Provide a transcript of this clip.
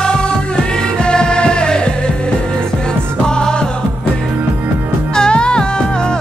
Loneliness can swallow me. Oh.